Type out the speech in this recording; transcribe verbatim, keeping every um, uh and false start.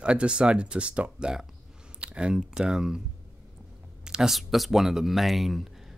I decided to stop that, and um, that's that's one of the main.